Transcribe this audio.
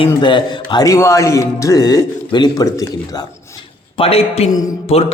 அறிந்த அறிவாளி என்று வெளிப்படுத்துகின்றார். படைப்பின்.